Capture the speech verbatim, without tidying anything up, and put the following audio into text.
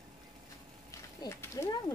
นี่เหลือง